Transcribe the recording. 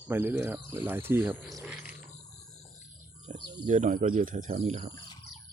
ไปเรื่อยๆครับหลายที่ครับ เยอะหน่อยก็เยอะแถวๆนี้แหละครับ